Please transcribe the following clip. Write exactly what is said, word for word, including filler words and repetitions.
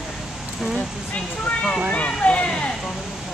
Hmm? What?